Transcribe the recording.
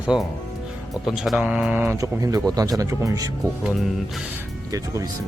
어떤 차량 조금 힘들고 어떤 차량 조금 쉽고 그런 게 조금 있습니다.